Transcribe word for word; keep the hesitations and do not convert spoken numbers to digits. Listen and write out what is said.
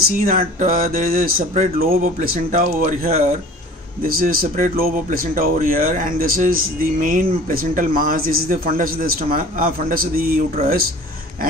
See that uh, there is a separate lobe of placenta over here. This is a separate lobe of placenta over here, and this is the main placental mass. This is the fundus of the stomach, uh, fundus of the uterus.